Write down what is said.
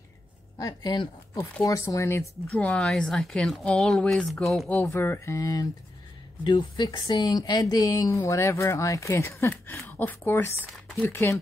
And of course, when it dries, I can always go over and do fixing, adding, whatever I can. Of course, you can.